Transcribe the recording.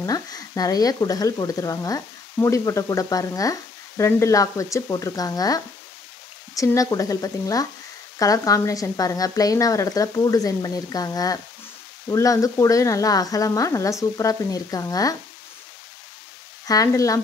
நிறைய குடைகள் போட்டு தருவாங்க. மூடி போட்ட கூடை பாருங்கள், 2 லாக் வச்சு போட்டிருக்காங்க. சின்ன குடைகள் பார்த்திங்களா, கலர் காம்பினேஷன் பாருங்கள். ப்ளைனாக ஒரு இடத்துல பூ டிசைன் பண்ணியிருக்காங்க. உள்ளே வந்து கூடவே நல்லா அகலமாக நல்லா சூப்பராக பின்னியிருக்காங்க. ஹேண்டில்லாம்.